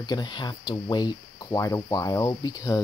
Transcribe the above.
Gonna have to wait quite a while because